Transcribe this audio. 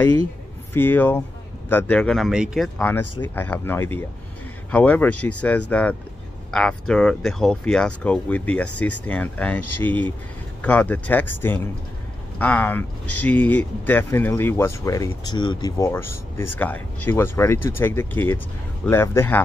I feel that they're gonna make it. Honestly, I have no idea. However, she says that after the whole fiasco with the assistant and she caught the texting, she definitely was ready to divorce this guy. She was ready to take the kids, left the house.